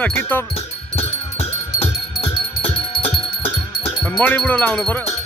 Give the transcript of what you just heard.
कि त मणिबुढो लाउनु पर्यो।